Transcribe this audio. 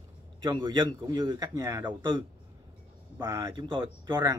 cho người dân cũng như các nhà đầu tư. Và chúng tôi cho rằng.